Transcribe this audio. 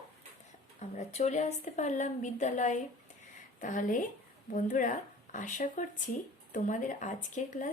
আমরা চলে আসতে পারলাম বিদ্যালয়ে। তাহলে বন্ধুরা, আশা করছি তোমাদের আজকের ক্লাস।